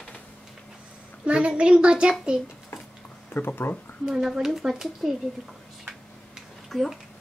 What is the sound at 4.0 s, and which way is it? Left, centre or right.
A woman's voice, centre.